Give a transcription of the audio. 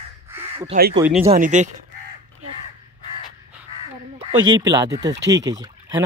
उठाई कोई नहीं जानी, देख। और यही पिला देते, ठीक है ये, है ना।